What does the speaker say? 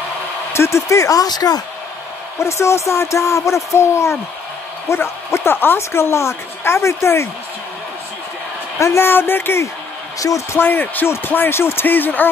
To defeat Asuka. What a suicide dive, what a form. With the Asuka lock, everything. And now Nikki, she was playing, she was teasing earlier.